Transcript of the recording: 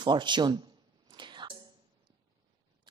Fortune.